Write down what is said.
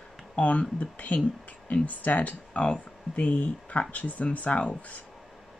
on the pink instead of the patches themselves.